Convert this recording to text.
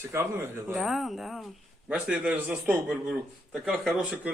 Шикарно виглядає. Да. Бачите, я навіть за стовбур беру. Така хороша.